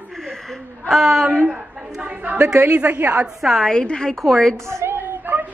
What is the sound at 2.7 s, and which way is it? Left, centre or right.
Speech, right.